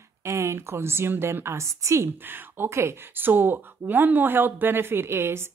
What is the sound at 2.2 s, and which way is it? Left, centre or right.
Speech, right.